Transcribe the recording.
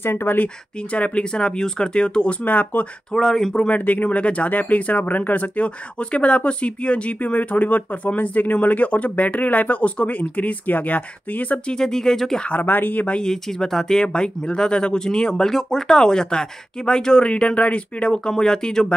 वाली 3-4 एप्लीकेशन आप यूज़ करते हो तो उसमें आपको थोड़ा इंप्रूवमेंट देखने को मिलेगा, ज़्यादा एप्लीकेशन आप रन कर सकते हो। उसके बाद आपको CPU और GPU में भी थोड़ी बहुत परफॉर्मेंस देखने को मिलेगी और जो बैटरी लाइफ है उसको भी इंक्रीज किया गया। तो ये सब चीज़ें दी गई जो कि हर बार ये भाई ये चीज़ बताते हैं, भाई मिलता तो ऐसा कुछ नहीं है, बल्कि उल्टा हो जाता है कि भाई जो read and right speed है वो कम हो जाती है, जो